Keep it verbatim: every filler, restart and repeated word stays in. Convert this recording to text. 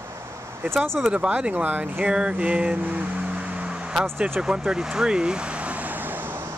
It's also the dividing line here in House District one thirty-three.